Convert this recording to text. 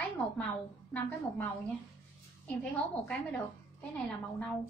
Một màu, 5 cái một màu nha. Em phải hốt một cái mới được. Cái này là màu nâu.